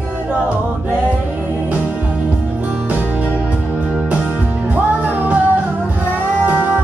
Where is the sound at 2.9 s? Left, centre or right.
Right.